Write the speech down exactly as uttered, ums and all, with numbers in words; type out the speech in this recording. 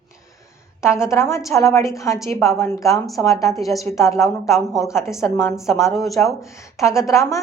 ધાંગધ્રામાં ઝાલાવાડી ઘાંચી બાવન ગામ સમાજના તેજસ્વી તારલાઓનું ટાઉન હોલ ખાતે સન્માન સમારોહ યોજાયો. ધાંગધ્રામાં.